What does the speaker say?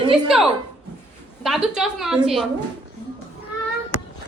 তো দাদুর চশমা আছে।